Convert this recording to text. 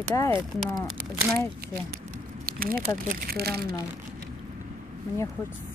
Кидает, но, знаете, мне как бы все равно. Мне хочется.